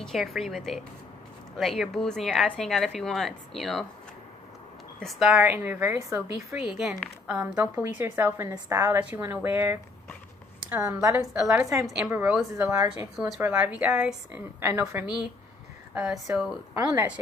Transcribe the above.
Carefree with it. Let your boobs and your ass hang out if you want, you know. The star in reverse, so be free. Again, don't police yourself in the style that you want to wear. A lot of times Amber Rose is a large influence for a lot of you guys, and I know for me. So own that shit.